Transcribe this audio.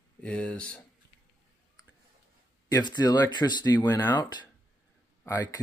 Is if the electricity went out, I